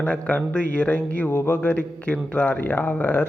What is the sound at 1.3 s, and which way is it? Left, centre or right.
Speech, left.